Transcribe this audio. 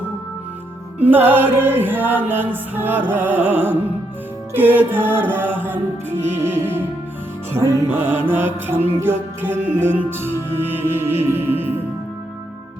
나를 향한 사랑 깨달아 한 뒤 얼마나 감격했는지.